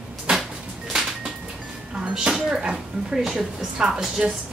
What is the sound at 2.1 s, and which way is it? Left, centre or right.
A woman's voice, centre.